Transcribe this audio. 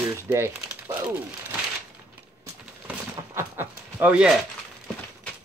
Year's Day. Whoa. Oh, yeah.